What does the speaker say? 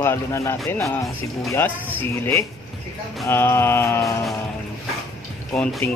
Halo na natin ang sibuyas, sili, konting